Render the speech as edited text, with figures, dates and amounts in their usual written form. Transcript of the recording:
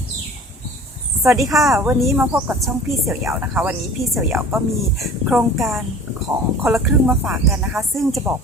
สวัสดีค่ะ วันนี้มาพบกับช่องพี่เสี่ยวเหยานะคะ วันนี้พี่เสี่ยวเหยาก็มีโครงการของคนละครึ่งมาฝากกันนะคะ ซึ่งจะบอก